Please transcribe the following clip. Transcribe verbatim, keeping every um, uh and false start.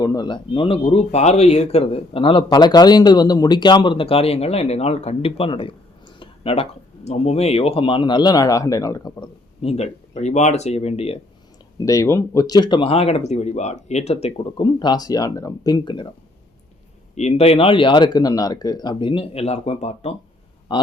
ஒன்றும் இல்லை. இன்னொன்று குரு பார்வை இருக்கிறது. அதனால் பல காரியங்கள் வந்து முடிக்காமல் இருந்த காரியங்கள்லாம் இன்றைய நாள் கண்டிப்பாக நடையும் நடக்கும். ரொம்பவுமே யோகமான நல்ல நாளாக இன்றைய நாள் இருக்கப்படுது. நீங்கள் வழிபாடு செய்ய வேண்டிய தெய்வம் உச்சிஷ்ட மகாகணபதி வழிபாடு ஏற்றத்தை கொடுக்கும். ராசியா நிறம் பிங்க் நிறம். இன்றைய நாள் யாருக்கு நன்னா இருக்குது அப்படின்னு எல்லாருக்குமே பார்த்தோம்.